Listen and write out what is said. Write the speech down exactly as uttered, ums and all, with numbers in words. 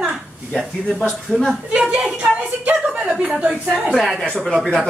Γιατί δεν πας πουθενά; Διότι έχει καλέσει και τον Πελοπίδα, το ήξερες; Βρε, άντε στο Πελοπίδα.